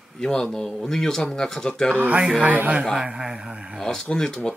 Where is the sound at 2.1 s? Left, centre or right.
Right.